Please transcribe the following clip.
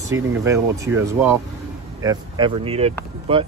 Seating available to you as well if ever needed. But